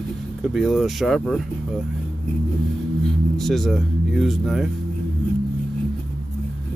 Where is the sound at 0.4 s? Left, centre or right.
Centre.